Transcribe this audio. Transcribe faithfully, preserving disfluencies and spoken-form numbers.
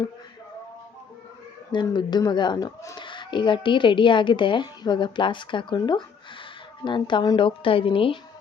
ನನ್ನ ಮುದ್ದು ಮಗ ಅವನು. ಈಗ ಟೀ ರೆಡಿ ಆಗಿದೆ. ಇವಾಗ ಫ್ಲಾಸ್ಕ್ ಹಾಕ್ಕೊಂಡು ನಾನು ತಗೊಂಡು ಹೋಗ್ತಾಯಿದ್ದೀನಿ.